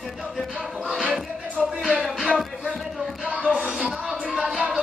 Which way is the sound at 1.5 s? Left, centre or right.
Right.